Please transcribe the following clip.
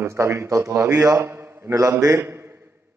No está habilitado todavía en el andén.